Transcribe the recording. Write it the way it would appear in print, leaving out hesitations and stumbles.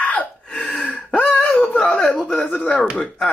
We'll put that to the side real quick. All